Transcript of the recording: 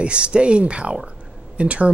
Staying power in terms